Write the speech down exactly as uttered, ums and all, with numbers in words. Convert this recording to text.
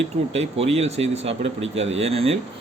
பீட்ரூட்டை பொரியல் செய்து சாப்பிட பிடிக்காது. ஏனெனில்.